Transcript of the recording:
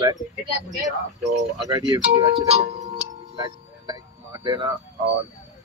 तो अगर ये वीडियो अच्छी लगे तो लाइक मार देना और।